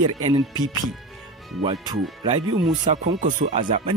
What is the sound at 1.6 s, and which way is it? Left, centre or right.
Speech, centre.